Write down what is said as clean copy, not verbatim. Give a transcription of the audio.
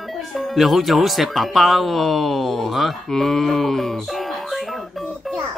你好似好錫爸爸喎，嚇，嗯。